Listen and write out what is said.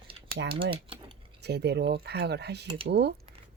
양을 제대로 파악을 하시고.